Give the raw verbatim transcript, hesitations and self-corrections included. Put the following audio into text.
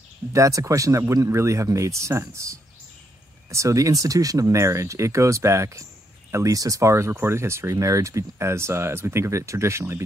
That's a question that wouldn't really have made sense. So the institution of marriage, it goes back, at least as far as recorded history, marriage as, uh, as we think of it traditionally,